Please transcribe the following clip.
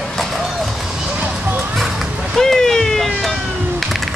Whee!